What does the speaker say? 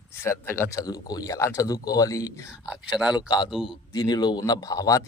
శ్రద్ధగా చదువుకో. ఎలా చదువుకోవాలి? అక్షరాలు కాదు, దీనిలో ఉన్న భావాతి.